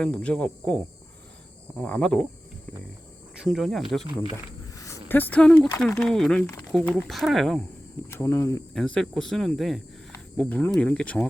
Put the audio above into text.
문제가 없고 아마도 충전이 안 돼서 그런다. 테스트하는 것들도 이런 곡으로 팔아요. 저는 엔셀 거 쓰는데 뭐 물론 이런 게 정확.